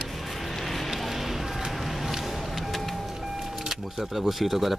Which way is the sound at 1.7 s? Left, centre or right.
Centre.